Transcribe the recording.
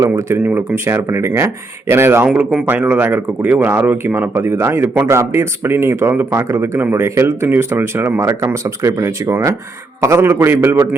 உங்களுக்கு தெரிஞ்சவங்களுக்கும் ஷேர் பண்ணிடுங்க. ஏன்னா இது அவங்களுக்கும் பயனுள்ளதாக இருக்கக்கூடிய ஒரு ஆரோக்கியமான பதிவு தான். இது போன்ற அப்டேட்ஸ் படி நீங்கள் தொடர்ந்து பார்க்குறதுக்கு நம்மளுடைய ஹெல்த் நியூஸ் தமிழ் சேனலை மறக்காமல் சப்ஸ்கிரைப் பண்ணி வச்சுக்கோங்க. பக்கத்தில் இருக்கக்கூடிய பெல் பட்டனை.